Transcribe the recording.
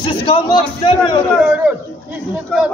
İşsiz kalmak istemiyoruz.